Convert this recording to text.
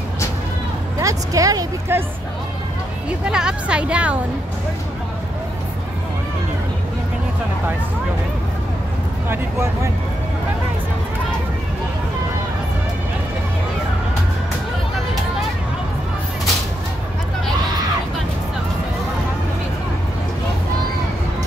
That's scary because you're gonna upside down. Oh, I didn't even. Can you sanitize your hand? I did what when?